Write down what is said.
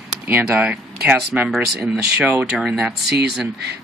And cast members in the show during that season.